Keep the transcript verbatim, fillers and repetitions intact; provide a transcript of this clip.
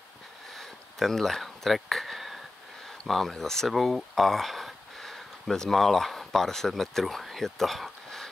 Tenhle trek máme za sebou a bezmála pár set metrů je to.